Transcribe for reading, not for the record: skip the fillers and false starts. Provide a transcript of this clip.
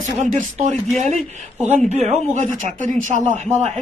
وغندير story ديالي وغنبيعهم وغادي تعطيني ان شاء الله الرحمن الرحيم.